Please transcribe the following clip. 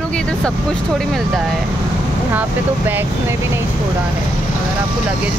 लोग इधर सब कुछ थोड़ी मिलता है, यहाँ पे तो बैग्स में भी नहीं छोड़ा है। अगर आपको लगेज।